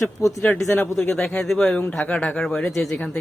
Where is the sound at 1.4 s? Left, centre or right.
Centre.